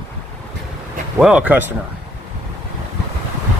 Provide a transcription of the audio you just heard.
Well, customer,